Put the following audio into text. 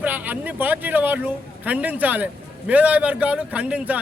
అన్ని పార్టీల వాళ్ళు ఖండించాలి, మేధావి వర్గాలు ఖండించాలి.